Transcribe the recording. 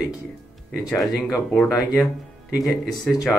देखिए ये चार्जिंग का पोर्ट आ गया, ठीक है। इससे चार्ज।